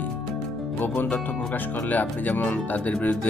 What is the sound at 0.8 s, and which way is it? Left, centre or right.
Speech, left.